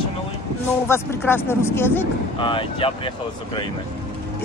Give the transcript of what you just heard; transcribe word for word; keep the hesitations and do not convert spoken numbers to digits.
Но у вас прекрасный русский язык. А, я приехал из Украины.